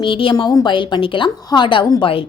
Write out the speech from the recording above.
மீடியமாகவும் boil பண்ணிக்கலாம், ஹார்டாகவும் boil.